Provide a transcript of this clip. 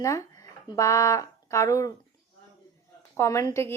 না, বা কারুর কমেন্টে গিয়ে।